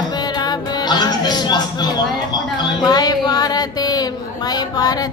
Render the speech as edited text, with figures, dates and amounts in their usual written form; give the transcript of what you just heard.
அல்லது விசுவாசத்துல வாழ்றோமா? பயபாரத்தே. பயபாரத்தே.